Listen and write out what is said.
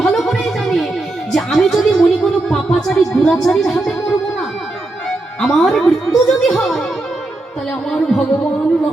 ভালো করেই জানে যে আমি যদি মনে কোনো পাপাচারী দুরাচারীর হাতে মরবো না, আমার মৃত্যু যদি হয় তাহলে আমার ভগবান।